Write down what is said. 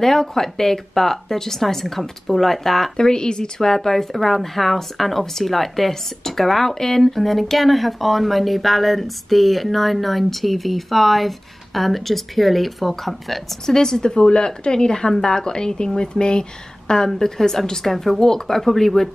They are quite big, but they're just nice and comfortable like that. They're really easy to wear both around the house and obviously like this to go out in. And then again, I have on my New Balance, the 990 V5, just purely for comfort. So this is the full look. I don't need a handbag or anything with me because I'm just going for a walk, but I probably would